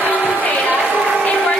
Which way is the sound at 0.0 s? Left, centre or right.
Left.